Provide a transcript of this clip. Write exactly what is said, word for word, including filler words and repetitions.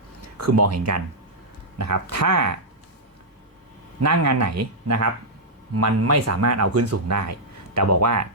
คือมองเห็นกัน นะครับ ถ้า หน้างานไหนนะครับ มันไม่สามารถเอาขึ้นสูงได้ แต่บอกว่า